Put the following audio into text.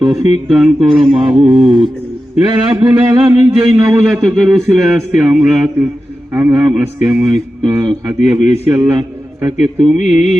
তৌফিক দান করো মাবুদ। ইয়া রাব্বুল আলামিন, যেই নবজাতকের উসিলায় আজকে আমরা আজকে হাদিয়া পেয়েছি আল্লাহ, তাকে তুমি